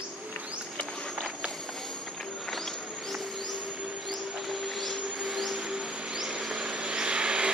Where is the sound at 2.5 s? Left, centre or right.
Centre.